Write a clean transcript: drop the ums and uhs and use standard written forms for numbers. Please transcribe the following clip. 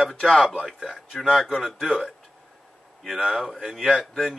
Have a job like that. You're not going to do it, you know? And yet then